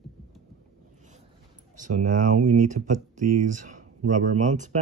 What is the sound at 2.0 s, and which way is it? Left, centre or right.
Speech, right.